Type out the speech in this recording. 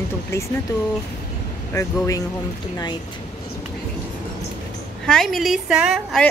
Itong place na to. We're going home tonight. Hi, Melissa!